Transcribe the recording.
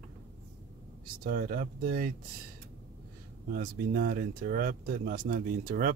Start update. Must be not interrupted. Must not be interrupted.